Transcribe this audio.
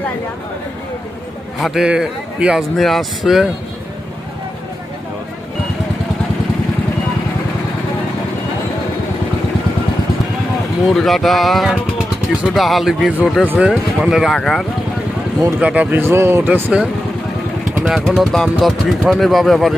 হাটে পেঁয়াজ নিয়ে আসছে। মুরগাটা কিছুটা হালি বীজ উঠেছে, মানে রাখার মুরগাটা বীজও উঠেছে, মানে এখনো দাম দর ঠিক হয়নি বা ব্যাপারী।